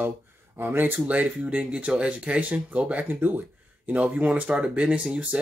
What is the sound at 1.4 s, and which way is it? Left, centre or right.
Speech, right.